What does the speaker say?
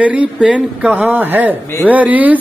मेरी पेन कहाँ है? Where is.